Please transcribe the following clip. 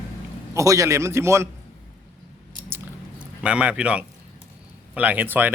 โอ้ยอย่าเหรียญมันสิมวน มามาพี่น้อง มาล้างเห็ดซอย